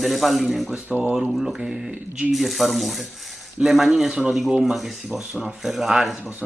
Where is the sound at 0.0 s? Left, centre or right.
Centre.